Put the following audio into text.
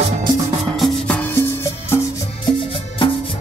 (no speech)